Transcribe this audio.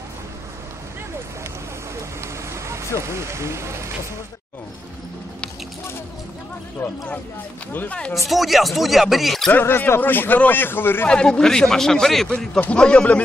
Студія, студія, бери! Дайте їм гроші, та поїхали, ребята. Бери, Паша, бери, бери. Та куди я, бля?